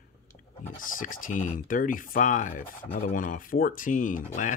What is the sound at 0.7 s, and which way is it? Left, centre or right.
Speech, left.